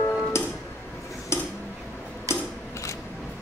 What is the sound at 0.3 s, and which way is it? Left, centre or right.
Music, left.